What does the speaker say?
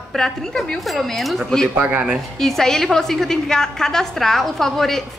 Pra 30 mil, pelo menos. Pra poder pagar, né? Isso aí ele falou assim que eu tenho que cadastrar o